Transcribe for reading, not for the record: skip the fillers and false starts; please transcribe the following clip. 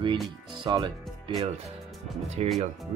Really solid build material.